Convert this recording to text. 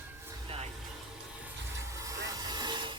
Dyke. Glenhenge.